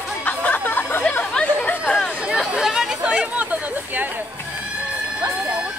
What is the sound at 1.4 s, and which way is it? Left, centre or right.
Chatter, centre.